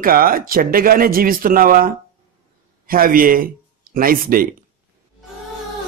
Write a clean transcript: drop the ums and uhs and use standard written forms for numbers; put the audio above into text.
ఇంకా చెడ్డగానే జీవిస్తున్నావా? Have a nice day.